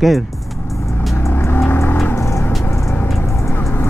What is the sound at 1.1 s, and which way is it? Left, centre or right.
Vehicle, left.